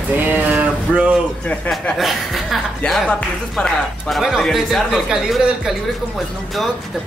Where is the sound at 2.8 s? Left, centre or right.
Centre.